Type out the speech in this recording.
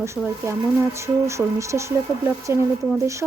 সবাই কেমন আছো? শর্মিষ্ঠা সুলেখা ব্লগ চ্যানেলে তোমাদের।